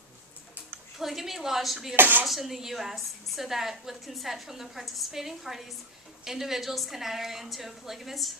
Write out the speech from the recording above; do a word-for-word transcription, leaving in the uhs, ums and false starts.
Polygamy laws should be abolished in the U S so that, with consent from the participating parties, individuals can enter into a polygamous